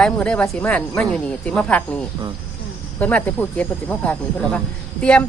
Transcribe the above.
ายมื้อได้ว่าสิมาอยู่นี่สิมาพักนี่ เพิ่นมาแต่ภูเก็ตเพิ่นสิมาพักนี่เพิ่นเลยว่าเตรียม